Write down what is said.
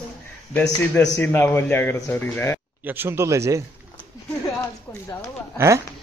देसी देसी ना बोलिया कर छोरी रे। यक्षुन तो ले जे। आज कौन जाओ? हैं?